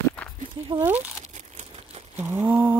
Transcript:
Say hello. Oh.